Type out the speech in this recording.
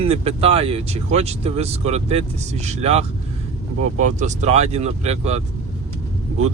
Не питає, чи хочете ви скоротити свій шлях, бо по автостраді, наприклад, буде.